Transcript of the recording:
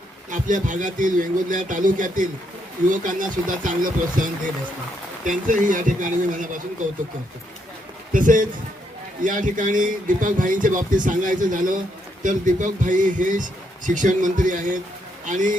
आपल्या भागातील, वेंगुर्ल्या तालुक्यातील युवकांना सुद्धा चांगलं प्रोत्साहन देत असतात. त्यांचंही या ठिकाणी मी मनापासून कौतुक करतो. तसेच या ठिकाणी दीपक भाईंच्या बाबतीत सांगायचं झालं तर दीपक भाई हे शिक्षण मंत्री आहेत आणि.